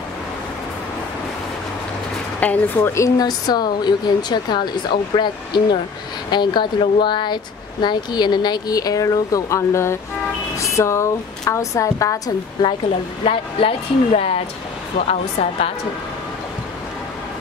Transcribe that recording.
And for inner sole, you can check out it's all black inner and got the white Nike and the Nike Air logo on the sole outside button, like the lighting red for outside button.